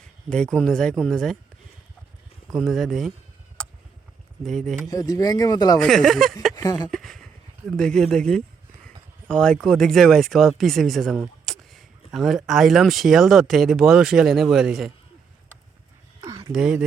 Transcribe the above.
দেখি কমনে যায়, কমনে যায়, কমনে যায়, দেখি দেখি দেখি। দিব্যাঙ্গের মতো লাভ হইতেছে। দেখি দেখি, ওই কোদিক যাই আজকে, পিছে পিছে যাবো। আমার আইলাম শিয়াল ধরতে, এদি বড় শিয়াল এনে বয়ে দিছে। দেখি।